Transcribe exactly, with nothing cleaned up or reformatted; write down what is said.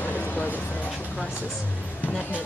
Of the global financial crisis, and that meant.